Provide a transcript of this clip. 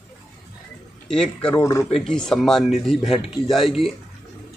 1 करोड़ रुपए की सम्मान निधि भेंट की जाएगी।